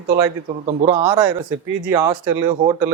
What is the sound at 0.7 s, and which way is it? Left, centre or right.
A man's voice, centre.